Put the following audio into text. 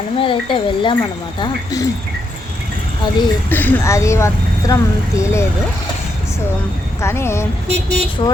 మీద అయితే వెళ్ళామన్నమాట. అది మాత్రం తీయలేదు. సో కానీ.